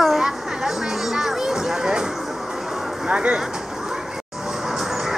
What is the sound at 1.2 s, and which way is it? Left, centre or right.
Music, centre.